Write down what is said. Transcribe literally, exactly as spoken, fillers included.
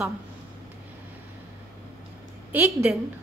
एक दिन।